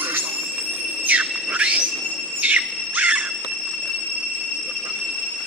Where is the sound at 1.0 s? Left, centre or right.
Right.